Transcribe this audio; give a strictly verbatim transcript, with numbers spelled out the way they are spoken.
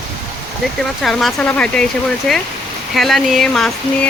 দেখতে পাচ্ছ, আর মাছালা ভাইটা এসে পড়েছে ঠেলা নিয়ে, মাছ নিয়ে।